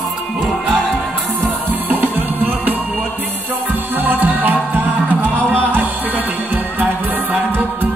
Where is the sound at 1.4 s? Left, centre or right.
Right.